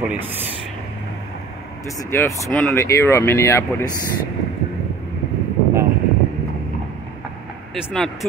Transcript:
This is just one of the area of Minneapolis. Now, it's not too